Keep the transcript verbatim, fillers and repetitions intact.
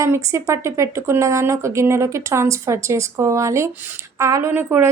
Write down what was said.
Mixie పట్టి పెట్టుకున్న దాన్ని ఒక గిన్నెలోకి ట్రాన్స్ఫర్ చేసుకోవాలి. ఆలూని కూడా.